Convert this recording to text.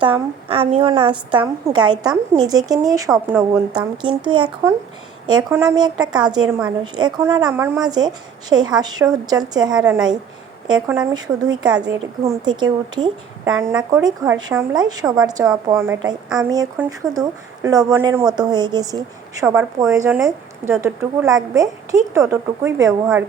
আমিও নাচতাম, গাইতাম, নিজেকে নিয়ে স্বপ্ন বুনতাম। কিন্তু এখন এখন আমি একটা কাজের মানুষ। এখন আর আমার মাঝে সেই হাস্য উজ্জ্বল চেহারা নাই। এখন আমি শুধুই কাজের। ঘুম থেকে উঠি, রান্না করি, ঘর সামলাই, সবার চাওয়া পাওয়া মেটাই। আমি এখন শুধু লবণের মতো হয়ে গেছি। সবার প্রয়োজনে যতটুকু লাগবে ঠিক ততটুকুই ব্যবহার।